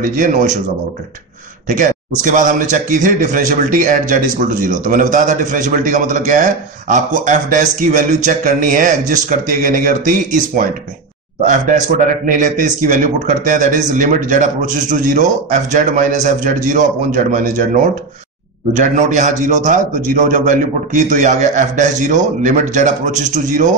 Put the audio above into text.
लीजिए, no issues about it, ठीक है। उसके बाद हमने चेक की थी differentiability at z equal to 0। तो मैंने बताया था डिफरेंशिएबिलिटी का मतलब क्या है, आपको एफ डैश की वैल्यू चेक करनी है एग्जिस्ट करती है कि नहीं करती इस पॉइंट पे। तो एफ डैश को डायरेक्ट नहीं लेते, इसकी वैल्यू पुट करते हैं, that is limit z approaches to 0 f z minus f z zero upon z minus z naught। तो जेड नोट यहाँ जीरो था, तो जीरो जब वैल्यू पुट की तो ये आ गया f dash zero, limit z approaches to 0।